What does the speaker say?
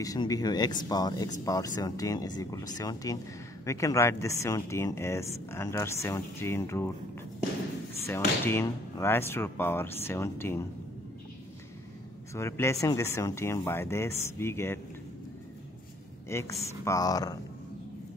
We have x power x power 17 is equal to 17. We can write this 17 as under 17 root 17 raised to the power 17. So replacing this 17 by this, we get x power.